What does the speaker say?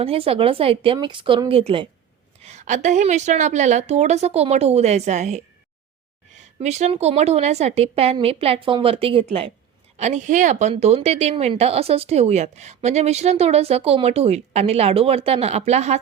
हे सगळं साहित्य मिक्स करून घेतलंय. आता हे मिश्रण आपल्याला थोडंसं कोमट होऊ द्यायचं आहे. मिश्रण कोमट होण्यासाठी पॅन मी प्लॅटफॉर्मवरती घेतलाय आणि हे आपण 2 ते 3 मिनिटं असंच ठेवूयात, म्हणजे मिश्रण थोडंसं कोमट होईल आणि लाडू वळताना आपला हात.